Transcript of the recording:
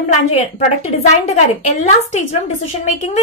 Plan ചെയ്യാൻ, product ഡിസൈനിന്റെ കാര്യം, എല്ലാ സ്റ്റേജിലും ഡിസിഷൻ മേക്കിംഗ്.